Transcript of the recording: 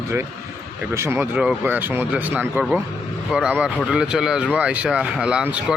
একটু সমুদ্রে স্নান করব, পর আবার হোটেলে চলে আসবো, আইসা লাঞ্চ।